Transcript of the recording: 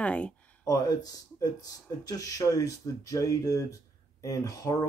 Oh, it just shows the jaded and horrible.